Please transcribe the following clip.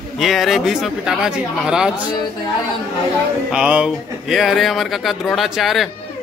ये हरे भीष्म पितामह जी महाराज, अउ ये हरे हमर काका द्रोणाचार्य।